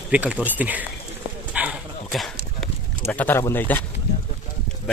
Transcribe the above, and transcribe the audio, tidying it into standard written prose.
Vehicle ತೋರಿಸ್ತೀನಿ. Okay, ಬೆಟ್ಟ ಥರ ಬಂದೈತೆ.